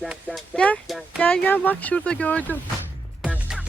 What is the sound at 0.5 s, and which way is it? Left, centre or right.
Speech, centre.